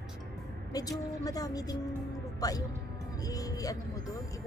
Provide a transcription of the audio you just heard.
Medyo madami ding lupa yung i-ano mo doon.